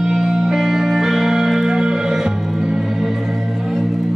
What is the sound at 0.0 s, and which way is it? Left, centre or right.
Music, centre.